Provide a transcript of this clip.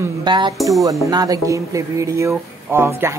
Back to another gameplay video of Gang.